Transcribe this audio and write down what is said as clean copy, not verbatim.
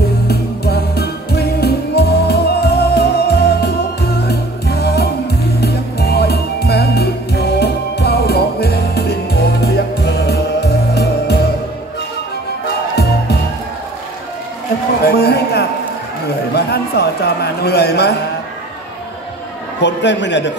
วันวิ่งงอ ทุกคืนค่ำที่ยังคอยแม้มืดโหเฝ้าร้องเพลงลิงโอเรียกเธอ ปรบมือให้กับ เหนื่อยไหม ท่านสจมาโน เหนื่อยไหม คนเต้นไหมเนี่ยเดี๋ยว